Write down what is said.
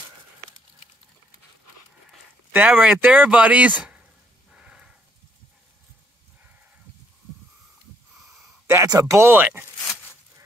That right there, buddies. That's a bullet.